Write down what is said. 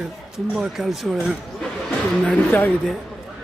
ತುಂಬ ಕೆಲಸಗಳು ನಡೀತಾ ಇದೆ.